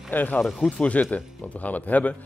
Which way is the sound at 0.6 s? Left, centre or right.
Left.